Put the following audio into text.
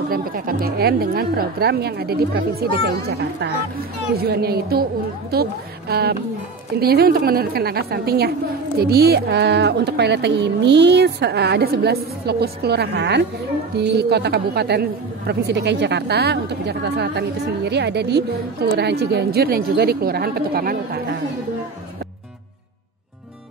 Program BKKBN dengan program yang ada di Provinsi DKI Jakarta. Tujuannya itu untuk intinya sih untuk menurunkan angka stunting ya. Jadi untuk piloting ini ada 11 lokus kelurahan di kota kabupaten Provinsi DKI Jakarta. Untuk Jakarta Selatan itu sendiri ada di Kelurahan Ciganjur dan juga di Kelurahan Petukangan Utara.